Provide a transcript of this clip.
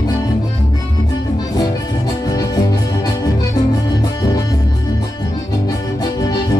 (no speech)